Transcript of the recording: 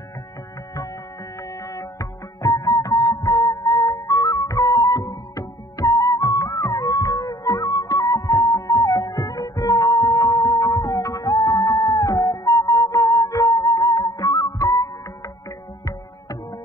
(no speech)